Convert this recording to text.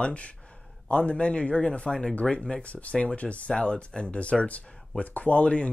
Lunch. On the menu, you're going to find a great mix of sandwiches, salads, and desserts with quality.